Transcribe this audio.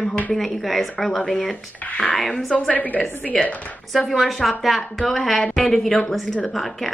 I'm hoping that you guys are loving it. I am so excited for you guys to see it. So if you want to shop that, go ahead. And if you don't listen to the podcast,